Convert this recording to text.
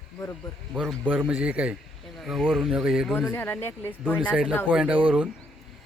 बरोबर. बरोबर, म्हणजे हे काय हे बघा. वरून हे बघा, हे दोन्ही म्हणून ह्याला नेकलेस दोन्ही साईडला कोयंडावरून.